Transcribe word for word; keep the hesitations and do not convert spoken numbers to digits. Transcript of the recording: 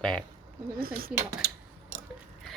ลก มันไม่เคยกินหรอก